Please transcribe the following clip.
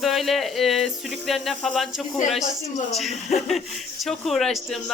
Böyle sülüklerine falan çok uğraştım. Çok uğraştığımda.